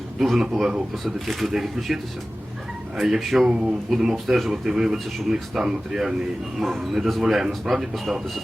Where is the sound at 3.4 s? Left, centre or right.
Right.